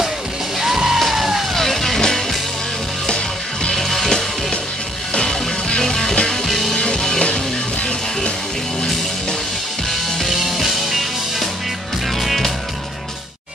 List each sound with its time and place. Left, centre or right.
0.6 s music: centre
1.5 s vehicle: centre
3.7 s music: centre
5.8 s music: centre
6.7 s music: left
10.1 s music: centre